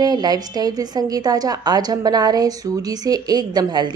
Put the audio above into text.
Lifestyle with Sangeeta Jha. आज हम बना रहे हैं सूजी से एकदम हेल्दी।